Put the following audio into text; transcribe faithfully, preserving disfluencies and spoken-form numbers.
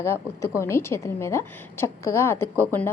ఒత్తుకొని చేతుల మీద చక్కగా అతుక్కోకుండా.